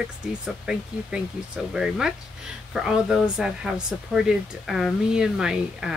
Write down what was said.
60. So thank you so very much for all those that have supported me and my